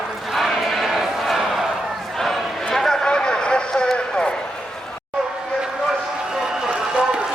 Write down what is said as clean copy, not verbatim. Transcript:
I na koniec jeszcze jedno. Jedności.